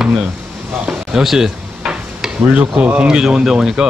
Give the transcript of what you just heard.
네. 역시 물 좋고 공기 좋은 데 오니까.